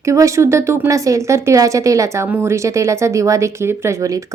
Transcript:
किंवा शुद्ध तूप नसेल तर तिळाच्या तेलाचा, मोहरीच्या तेलाचा दिवा देखील प्रज्वलित.